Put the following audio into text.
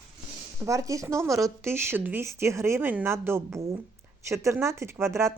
Вартість номеру 1200 гривень на добу, 14 квадратних.